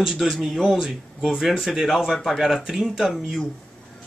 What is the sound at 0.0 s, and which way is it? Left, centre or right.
Speech, centre.